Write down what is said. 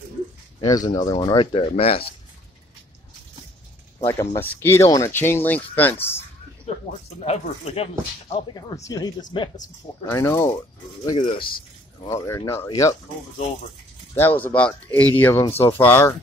There's another one right there, mask. Like a mosquito on a chain link fence. They're worse than ever. Like, I don't think I've ever seen any of this mask before. I know. Look at this. Well, they're not. Yep. COVID's over. That was about 80 of them so far.